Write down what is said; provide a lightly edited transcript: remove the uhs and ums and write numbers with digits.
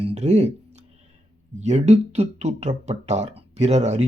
என்று எடுத்துத் தூற்றப்பட்டார். பிறர்.